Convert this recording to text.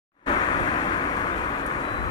(no speech)